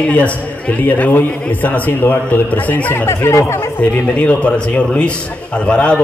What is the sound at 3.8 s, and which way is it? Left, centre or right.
A man's voice, left.